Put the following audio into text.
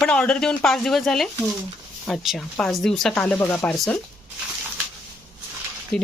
पण ऑर्डर देऊन 5 दिवस झाले? हो. अच्छा, 5 दिवसात आलं बघा पार्सल. तिने.